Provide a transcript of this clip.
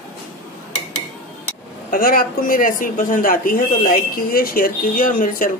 अगर आपको मेरी रेसिपी पसंद आती है तो लाइक कीजिए, शेयर कीजिए और मेरे चैनल।